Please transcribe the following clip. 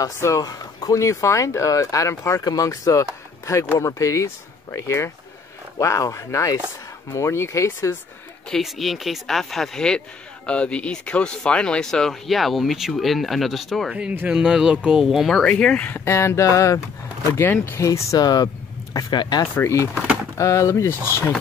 So, cool new find, Adam Park amongst the Pegwarmer Pitties right here. Wow, nice. More new cases. Case E and Case F have hit the East Coast finally, so yeah, we'll meet you in another store. Heading to another local Walmart right here, and again, case, I forgot F or E. Let me just check.